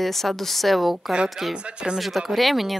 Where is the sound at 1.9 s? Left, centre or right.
Centre.